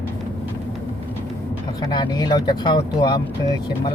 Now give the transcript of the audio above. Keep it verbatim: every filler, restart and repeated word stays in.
ขณะนี้เราจะเข้าตัวอำเภอเขม